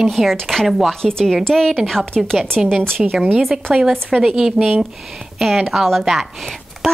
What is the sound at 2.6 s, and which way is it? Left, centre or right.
A woman's voice, centre.